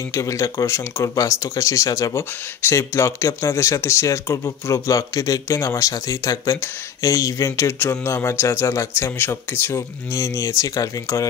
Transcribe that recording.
Table decoration করবো, আস্তকাশি সাজাবো, সেই ব্লগটি আপনাদের সাথে শেয়ার করব। পুরো ব্লগটি দেখবেন, আমার সাথেই থাকবেন। এই ইভেন্টের জন্য আমার যা যা লাগছে আমি সব কিছু নিয়ে নিয়েছি কার্ভিং করার।